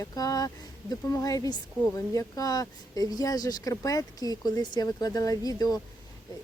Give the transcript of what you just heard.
Яка допомагає військовим, яка в'яже шкарпетки. Колись я викладала відео.